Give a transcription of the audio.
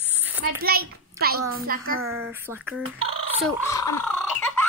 My blank bike flicker. Her flicker. So.